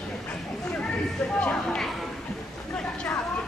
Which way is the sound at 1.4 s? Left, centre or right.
Left.